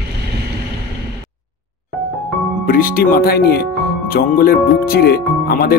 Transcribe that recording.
বৃষ্টি মাথায় নিয়ে জঙ্গলের বুক চিরে আমাদের।